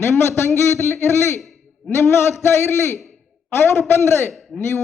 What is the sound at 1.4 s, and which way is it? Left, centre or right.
Owl, centre.